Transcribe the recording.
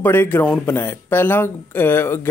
बड़े ग्राउंड बनाए। पहला।